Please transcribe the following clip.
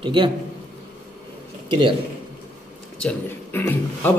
ठीक है, क्लियर। चलिए अब।